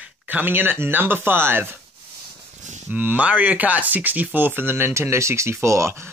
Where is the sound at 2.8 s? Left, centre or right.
Right.